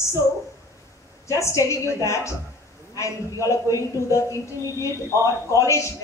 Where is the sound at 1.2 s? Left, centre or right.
Left.